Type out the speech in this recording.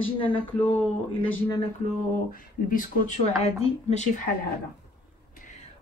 الا جينا ناكلو البسكوتشو عادي ماشي فحال هذا.